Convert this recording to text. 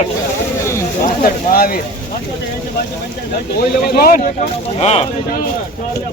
હા.